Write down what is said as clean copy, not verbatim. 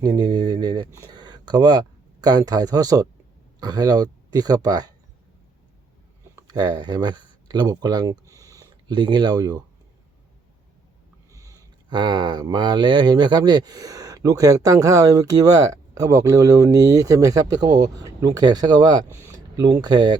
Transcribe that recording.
นี่นี่นี่นี่นี่เขาว่าการถ่ายทอดสด ให้เราติ๊กเข้าไป เห็นไหมระบบกำลัง ลิงก์ให้เราอยู่ มาแล้วเห็นไหมครับนี่ ลุงแขกตั้งค่าไว้เมื่อกี้ว่าเขาบอกเร็วๆนี้ใช่ไหมครับที่เขาบอกลุงแขกใช้คำว่า ลุงแขก